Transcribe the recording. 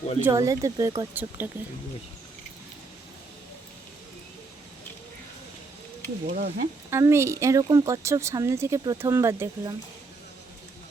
জলে দেবে কচ্ছপটাকে। কি বড়, হ্যাঁ। আমি এরকম কচ্ছপ সামনে থেকে প্রথমবার দেখলাম।